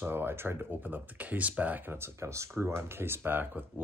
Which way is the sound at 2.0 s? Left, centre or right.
Right.